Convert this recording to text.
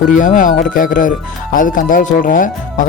புரியாமல் அவங்ககிட்ட கேட்குறாரு. அதுக்கு அந்த ஆள் சொல்கிறேன்,